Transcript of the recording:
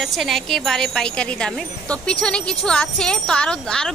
যাচ্ছেন একেবারে পাইকারি দামে। তো পিছনে কিছু আছে, তো আরো আরো।